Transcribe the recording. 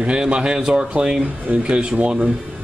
My hands are clean, in case you're wondering.